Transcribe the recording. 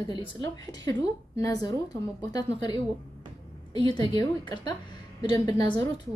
ተገሊፁሎም ሕድሕዱ እናዘሩ እቶም ኣቦታት ንክርእይዎ እዩ ተገይሩ። ይቅርታ፣ ብደንቢ እናዘሩ።